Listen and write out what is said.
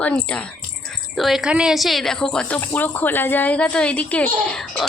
কোনটা? তো এখানে এসে এই দেখো কত পুরো খোলা জায়গা, তো এদিকে।